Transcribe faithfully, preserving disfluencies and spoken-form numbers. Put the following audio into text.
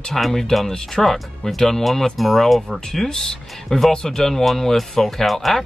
Time we've done this truck. We've done one with Morel Virtus. We've also done one with Focal.